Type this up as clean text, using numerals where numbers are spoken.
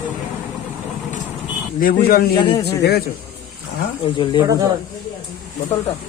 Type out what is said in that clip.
লেবু জল নিয়ে নিচ্ছি, দেখেছো? এই যে লেবু জল বোতলটা।